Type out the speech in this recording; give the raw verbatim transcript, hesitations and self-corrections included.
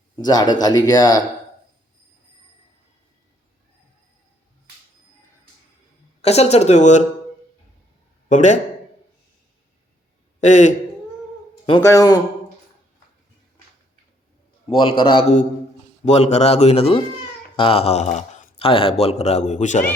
झाडं खाली घ्या. कशाला चढतोय वर बबड्या? ए हो काय हो, बॉल करा आगू, बॉल करा आगू ना तू. हा हा हा, हाय हाय, बॉल करा आगू, हुशार आहे.